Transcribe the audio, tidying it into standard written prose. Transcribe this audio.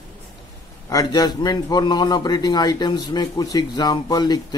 Adjustment for non operating items में कुछ example लिखते।